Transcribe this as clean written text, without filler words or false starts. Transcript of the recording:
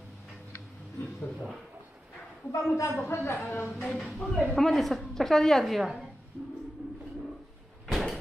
ꯑꯃꯗꯤ ꯆꯥꯛ ꯆꯥ ꯌꯥꯗ꯭ꯔꯤꯔꯥ?